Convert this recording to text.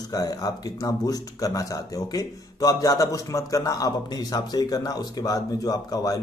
का है, आप कितना बूस्ट करना चाहते हो। ओके, तो आप ज्यादा बूस्ट मत करना, आप अपने हिसाब से ही करना। उसके बाद में जो आपका वाइल